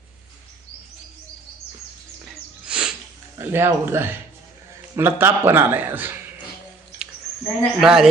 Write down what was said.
लय अवघड झाले मला, ताप पण आलाय आज. भारी.